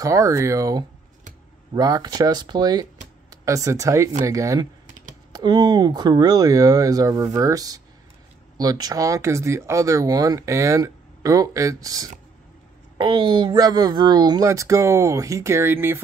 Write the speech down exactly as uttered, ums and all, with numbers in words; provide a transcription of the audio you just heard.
Lucario, Rock Chest Plate, a Cetitan again. Ooh, Corelia is our reverse. Lechonk is the other one, and oh, it's oh, Revavroom, let's go. He carried me for